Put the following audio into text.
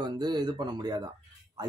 வந்து இது பண்ண முடியாதான்.